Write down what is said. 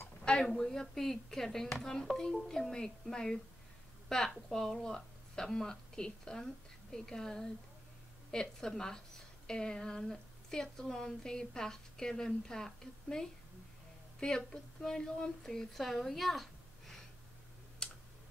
I will be getting something to make my back wall look somewhat decent because it's a mess, and there's the laundry basket and pack with me. There with my laundry, so yeah.